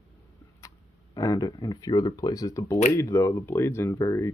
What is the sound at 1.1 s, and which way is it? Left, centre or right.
Speech, centre.